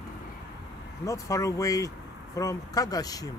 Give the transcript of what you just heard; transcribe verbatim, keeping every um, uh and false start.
Not far away from Kagoshima.